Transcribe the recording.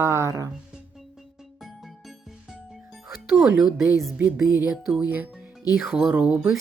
Хто людей з біди рятує і хвороби